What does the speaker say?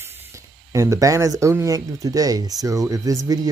And the ban is only active today, so if this video